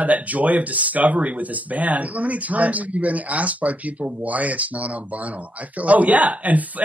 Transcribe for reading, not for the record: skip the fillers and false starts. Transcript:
That joy of discovery with this band. How many times have you been asked by people why it's not on vinyl? I feel like, oh yeah, and